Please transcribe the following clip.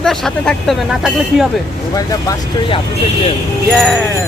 সাথে থাকতে হবে, না থাকলে কি হবে? মোবাইলটা বাস্ট হয়ে আপনি চলে যাবে। Yes.